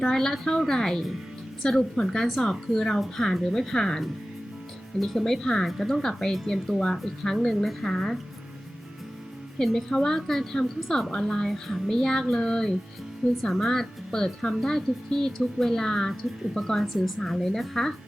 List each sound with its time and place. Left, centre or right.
0.0 s speech: centre
9.6 s speech: centre